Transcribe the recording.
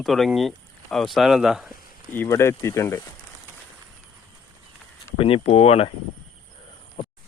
തുടങ്ങി അവസാനം ദാ ഇവിടെ എത്തിയിട്ടുണ്ട്. അപ്പം ഇനി പോവാണ്.